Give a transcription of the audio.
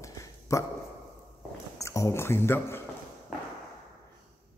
But all cleaned up.